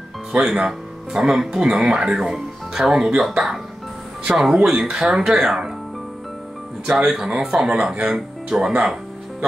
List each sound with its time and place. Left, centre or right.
0.3 s speech: centre
6.9 s speech: centre